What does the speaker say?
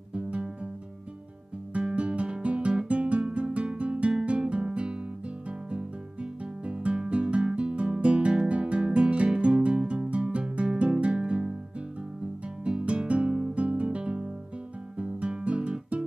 (no speech)